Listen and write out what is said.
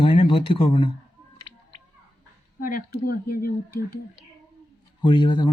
হয় না, ভর্তি করবো না। আর একটুকু বাকি আছে ভর্তি হতে। পড়ে যাবে তখন।